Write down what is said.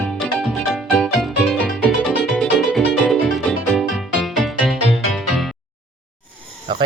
Okay.